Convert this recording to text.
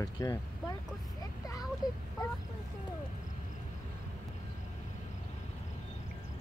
Marco, sit down and.